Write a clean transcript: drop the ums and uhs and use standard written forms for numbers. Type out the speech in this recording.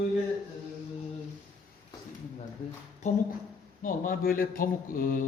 Böyle pamuk, normal böyle pamuk.